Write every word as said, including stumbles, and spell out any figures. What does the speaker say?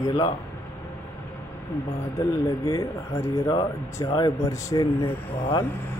बादल लगे हरियरा जाए बरसे नेपाल।